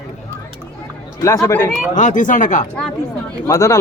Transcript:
Glass పెట్టి. తీసండి అక్క. మదన.